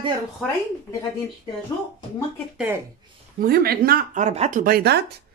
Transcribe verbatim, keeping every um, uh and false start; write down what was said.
الآخرين اللي غادي نحتاجو هما كالتالي. المهم عندنا أربعة البيضات.